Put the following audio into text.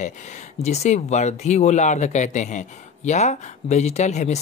है, जिसे वर्धी गोलार्ध कहते हैं या वेजिटल।